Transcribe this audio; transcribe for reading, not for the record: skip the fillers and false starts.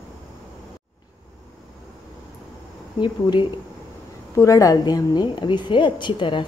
ये पूरा डाल दिया हमने। अब इसे अच्छी तरह।